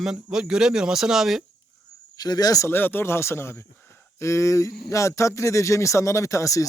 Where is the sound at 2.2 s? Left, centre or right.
Left.